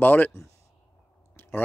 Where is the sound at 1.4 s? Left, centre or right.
Left.